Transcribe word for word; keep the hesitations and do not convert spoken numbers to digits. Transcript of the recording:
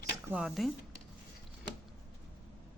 Склади.